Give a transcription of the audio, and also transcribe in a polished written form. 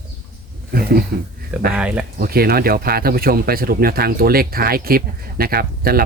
สบายแล้ว โอเคเนาะเดี๋ยวพาท่านผู้ชมไปสรุปแนวทางตัวเลขท้ายคลิปนะครับสำหรับ